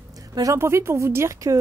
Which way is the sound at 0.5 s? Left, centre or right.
Right.